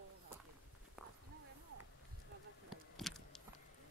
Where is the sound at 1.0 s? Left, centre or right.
Centre.